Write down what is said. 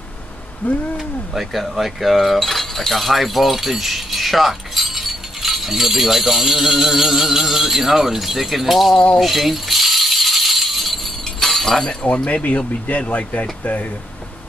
Like a high voltage shock. And he'll be like going, you know, with his dick in his machine. What? Or maybe he'll be dead like that.